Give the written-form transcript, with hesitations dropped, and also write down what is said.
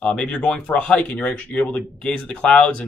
Maybe you're going for a hike and you're able to gaze at the clouds and